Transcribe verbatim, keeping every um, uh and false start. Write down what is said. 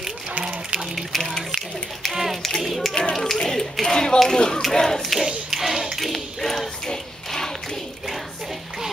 Happy birthday, happy birthday. Пустили волну.